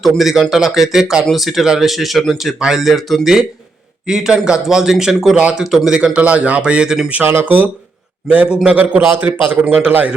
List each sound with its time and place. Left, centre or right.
0.0 s a man's voice: centre
6.1 s speech: right
7.3 s speech: right
8.4 s a man's voice: centre